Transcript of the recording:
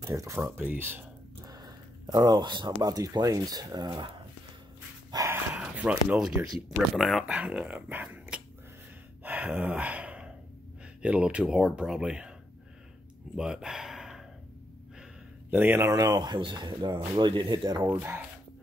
Here's the front piece. I don't know, something about these planes. Front nose gear keep ripping out. Hit a little too hard probably, but then again, I don't know. It was really didn't hit that hard.